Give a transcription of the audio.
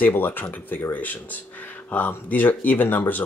Stable electron configurations. These are even numbers of